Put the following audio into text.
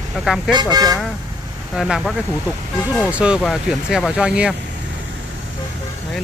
Cam kết và sẽ làm các cái thủ tục rút hồ sơ và chuyển xe vào cho anh em. Đấy.